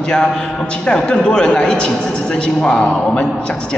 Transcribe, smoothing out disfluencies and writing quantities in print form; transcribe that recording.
加，我们期待有更多人来一起支持真心话，我们下次见。